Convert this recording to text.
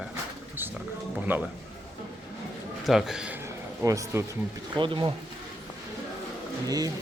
Ось так, погнали. Так, ось тут ми підходимо. І